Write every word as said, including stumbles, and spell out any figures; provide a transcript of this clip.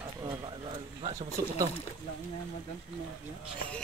Sa masuk to.